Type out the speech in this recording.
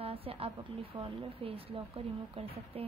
से आप अपनी फ़ोन में फेस लॉक को रिमूव कर सकते हैं।